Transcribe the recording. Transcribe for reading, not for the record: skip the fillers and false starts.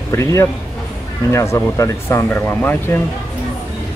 Привет, меня зовут Александр Ломакин.